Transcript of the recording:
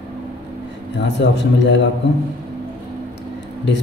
यहाँ से ऑप्शन मिल जाएगा आपको।